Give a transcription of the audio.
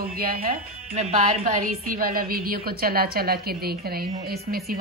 हो गया है। मैं बार बार इसी वाला वीडियो को चला चला के देख रही हूँ। इसमें।